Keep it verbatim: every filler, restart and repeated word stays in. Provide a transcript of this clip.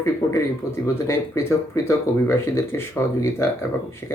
রিপোর্টের এই প্রতিবেদনে পৃথক পৃথক অভিবাসীদেরকে সহযোগিতা এবং সেখানে।